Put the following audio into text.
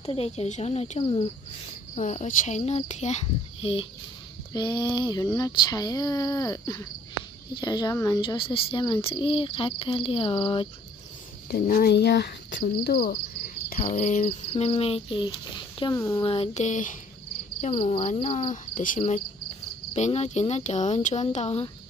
Tôi để cho gió nó cho mù và ở cháy nó thia thì về hướng nó cháy á cho gió mình cho xe xe mình chỉ cá cá liều cho nó ya thun đồ thầu mẹ mẹ thì cho mù để cho mù nó để xem mà bên nó chỉ nó cho chuẩn tao ha.